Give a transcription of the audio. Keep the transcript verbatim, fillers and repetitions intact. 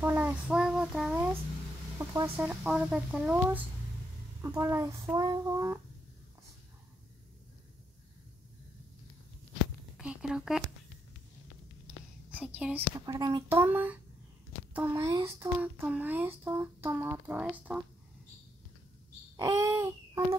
Bola de fuego otra vez. O puedo hacer orbe de luz. Bola de fuego. Ok, creo que se quiere escapar de mí. Toma. Toma esto, toma esto, toma otro esto. ¡Ey! ¿Dónde